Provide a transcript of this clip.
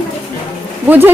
বুঝে।